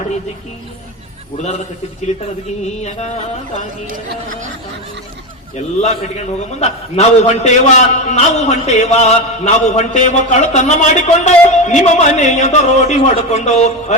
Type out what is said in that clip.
ಜಿಕ್ಕಿ ಗುಡದಾರದ ಕಟ್ಟಿದ ಕಿಲಿ ತೆಗೆದು ಎಲ್ಲಾ ಕಟ್ಕೊಂಡು ಹೋಗೋ ಮುಂದ ನಾವು ಹೊಂಟೇವಾ, ನಾವು ಹೊಂಟೇವಾ, ನಾವು ಹೊಂಟೇವ, ಕಳ್ಳತನ ಮಾಡಿಕೊಂಡು ನಿಮ್ಮ ಮನೆಯ ದರೋಡಿ ಹೊಡ್ಕೊಂಡು.